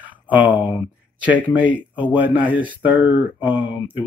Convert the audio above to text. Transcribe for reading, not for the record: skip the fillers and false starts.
Checkmate or whatnot. His third, it